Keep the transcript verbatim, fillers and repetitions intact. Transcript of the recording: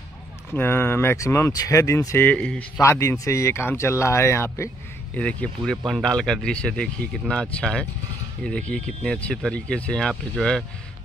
Maximum छः दिन से सात दिन से ये काम चल रहा है यहाँ पे। ये देखिए पूरे पंडाल का दृश्य देखिए कितना अच्छा है। ये देखिए कितने अच्छे तरीके से यहाँ पे जो है।